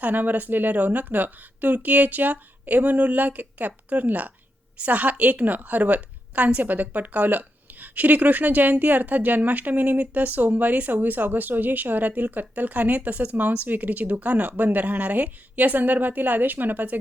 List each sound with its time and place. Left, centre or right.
0.0 s a woman's voice: right